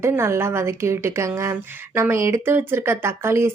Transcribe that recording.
நல்லா வதக்கி விட்டுக்கோங்க. நம்ம எடுத்து வச்சுருக்க தக்காளியை.